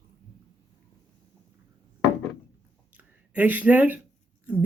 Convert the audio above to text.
Eşler.